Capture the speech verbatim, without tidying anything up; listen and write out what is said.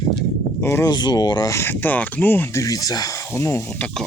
Розора. Так, ну дивіться, воно отака.